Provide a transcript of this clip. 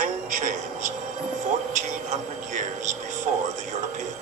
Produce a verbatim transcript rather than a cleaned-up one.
Iron chains fourteen hundred years before the Europeans.